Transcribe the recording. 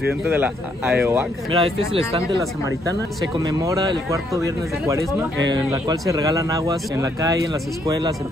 Presidente de la AEOAC. Mira, este es el stand de la Samaritana. Se conmemora el cuarto viernes de Cuaresma, en la cual se regalan aguas en la calle, en las escuelas.